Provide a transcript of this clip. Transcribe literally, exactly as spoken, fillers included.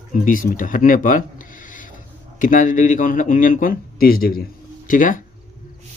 बीस मीटर हटने पर कितना डिग्री कोण होना, उन्नयन कोण तीस डिग्री, ठीक है।